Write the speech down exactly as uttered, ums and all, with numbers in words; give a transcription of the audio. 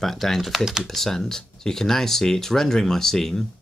Back down to fifty percent. So you can now see it's rendering my scene.